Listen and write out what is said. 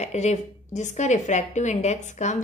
जिसका refractive index कम।